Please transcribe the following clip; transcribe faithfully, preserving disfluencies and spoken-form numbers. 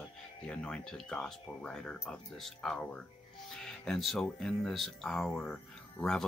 the anointed gospel writer of this hour. And so in this hour,